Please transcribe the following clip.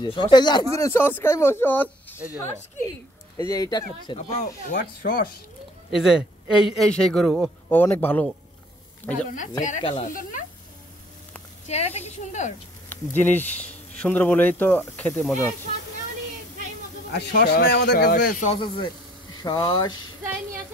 এই যে আইসরে সস খাইবো, সস। এই যে এই যে এইটা খাচ্ছেন। আপা, what sauce? এই যে এই সেই গরু, ও অনেক ভালো। এই যে রেড কালার। সুন্দর না? চেহারাটা কি সুন্দর? জিনিস সুন্দর বলেই তো খেতে মজা হচ্ছে। আর সস নাই আমাদের কাছে, সস আছে। সস।